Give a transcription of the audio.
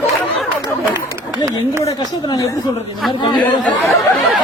இல்ல, எங்களோட கஷ்டத்தை நாங்க எப்படி சொல்றது? இந்த மாதிரி கல்வி.